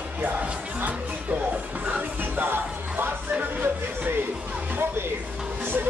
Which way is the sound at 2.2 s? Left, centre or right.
Right.